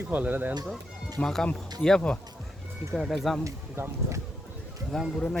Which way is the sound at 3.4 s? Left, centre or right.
Right.